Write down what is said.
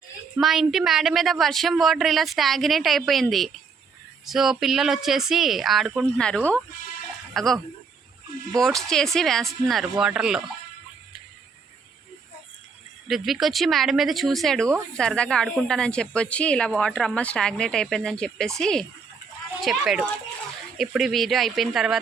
మా ఇంటి మేడ మీద వర్షం వాటర్ ఇలా స్టాగ్నేట్ అయిపోయింది. సో పిల్లలు వచ్చేసి ఆడుకుంటున్నారు. అగో బోట్స్ చేసి వేస్తున్నారు వాటర్లో. రిద్విక్ వచ్చి మేడ మీద చూశాడు, సరదాగా ఆడుకుంటానని చెప్పొచ్చి ఇలా వాటర్ అమ్మ స్టాగ్నేట్ అయిపోయిందని చెప్పేసి చెప్పాడు. ఇప్పుడు ఈ వీడియో అయిపోయిన తర్వాత.